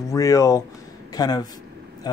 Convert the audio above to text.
Real kind of